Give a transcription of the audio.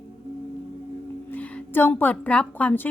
จงเปิดรับความช่วย